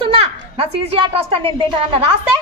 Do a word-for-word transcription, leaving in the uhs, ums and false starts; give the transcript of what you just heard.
నా CGR trust అని నేను దేంట్లో రాస్తే.